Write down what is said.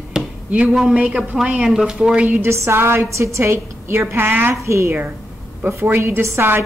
You will make a plan before you decide to take your path here, before you decide.